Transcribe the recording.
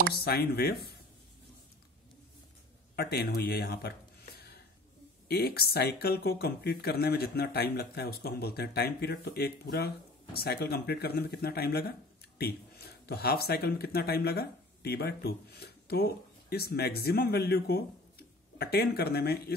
Sine wave attain हुई है। यहां पर एक साइकिल को कंप्लीट करने में जितना टाइम लगता है उसको हम बोलते हैं टाइम पीरियड। तो एक पूरा साइकिल कंप्लीट करने में कितना टाइम लगा, टी। तो हाफ साइकिल में कितना टाइम लगा, T/2। तो इस मैक्सिमम वैल्यू को अटेन करने में।